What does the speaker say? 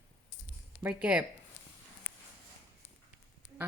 ใบแกบ